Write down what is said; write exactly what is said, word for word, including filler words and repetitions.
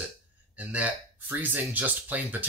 And that freezing just plain potato.